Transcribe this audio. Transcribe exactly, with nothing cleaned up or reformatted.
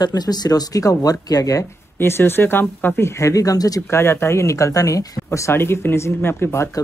साथ में इसमें सिरोस्की का वर्क किया गया है। ये सिरोस्की का काम काफ़ी हैवी गम से चिपकाया जाता है, ये निकलता नहीं है। और साड़ी की फिनिशिंग में आपकी बात करूँ।